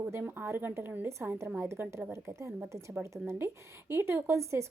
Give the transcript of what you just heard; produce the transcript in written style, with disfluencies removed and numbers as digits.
ఉదయం 6 గంటల నుండి సాయంత్రం 5 గంటల వరకు అయితే అనుమతించబడుతుందండి. ఈ టోకెన్స్.